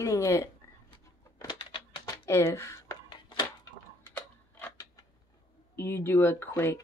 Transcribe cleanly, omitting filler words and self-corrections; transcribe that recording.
It if you do a quick.